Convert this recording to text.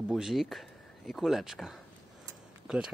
Buzik i kuleczka. Kuleczka.